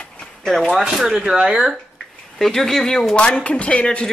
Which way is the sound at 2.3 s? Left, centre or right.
Centre.